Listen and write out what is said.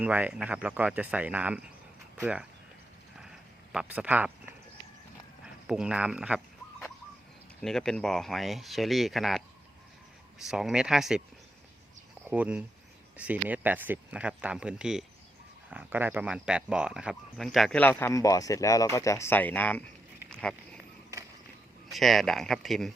ไว้นะครับ แล้วก็จะใส่น้ำเพื่อ ปรับสภาพ ปรุงน้ำนะครับ อันนี้ก็เป็นบ่อหอยเชอรี่ขนาด2เมตร50คูณ4เมตร80นะครับ ตามพื้นที่ ก็ได้ประมาณ 8 บ่อนะครับ หลังจากที่เราทำบ่อเสร็จแล้วเราก็จะใส่น้ำนะครับ แช่ด่างทับทิม